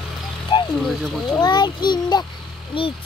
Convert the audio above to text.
চলে যাবো, চলে যাবো।